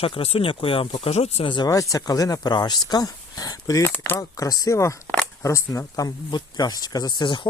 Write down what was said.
Красуня, яку я вам покажу, це називається калина пражська. Подивіться, яка красива рослина. Там пляшечка за це.